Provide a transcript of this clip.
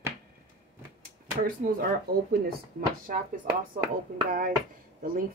Personals are open. My shop is also open, guys. The link